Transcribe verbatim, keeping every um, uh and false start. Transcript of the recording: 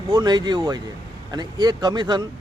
બહુ નહીં જેવું હોય છે અને એ કમિશન.